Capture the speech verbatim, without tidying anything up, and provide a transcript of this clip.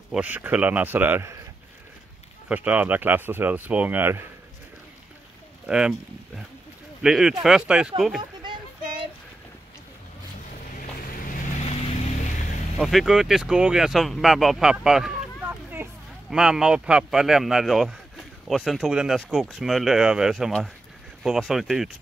Årskullarna sådär. Första och andra klass och sådär, smångar. Eh, blev utfösta i skogen. De fick gå ut i skogen så mamma och pappa Mamma och pappa lämnade då. Och sen tog den där skogsmulle över som var, var så lite.